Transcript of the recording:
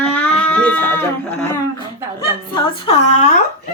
พี่สาวเจ้าภาพ สาวสาว